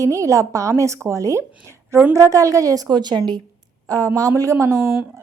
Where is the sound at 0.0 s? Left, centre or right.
Right.